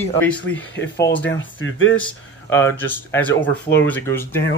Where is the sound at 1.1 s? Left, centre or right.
Left.